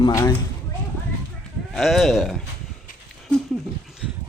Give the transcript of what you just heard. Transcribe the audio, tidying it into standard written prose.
ไม้ เออ